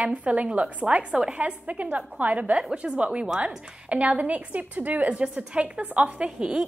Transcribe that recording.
Filling looks like. So it has thickened up quite a bit, which is what we want. And now the next step to do is just to take this off the heat.